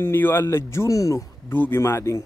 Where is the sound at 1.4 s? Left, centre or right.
Left.